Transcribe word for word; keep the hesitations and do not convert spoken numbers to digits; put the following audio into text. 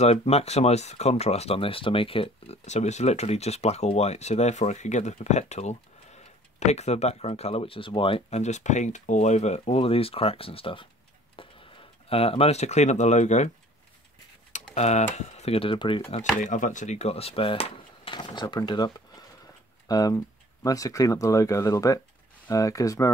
I maximised the contrast on this to make it so it's literally just black or white, so therefore I could get the pipette tool, pick the background colour, which is white, and just paint all over all of these cracks and stuff. Uh, I managed to clean up the logo. Uh, I think I did a pretty... Actually, I've actually got a spare, which I printed up. Um, managed to clean up the logo a little bit, because uh,